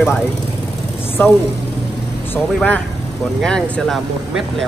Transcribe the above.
17, sâu 63, còn ngang sẽ là 1,05 m.